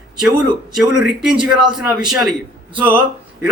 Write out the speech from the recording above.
చెవులు రిక్కించి వినాల్సిన విషయాలు ఇవి. సో.